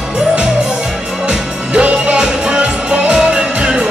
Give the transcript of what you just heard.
Young like the first morning dew.